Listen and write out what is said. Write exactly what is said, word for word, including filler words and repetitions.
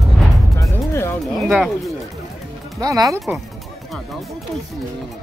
Dá nem um real, não. Não dá. Hoje, não. Dá nada, pô. Ah, dá alguma coisinha, né, mano?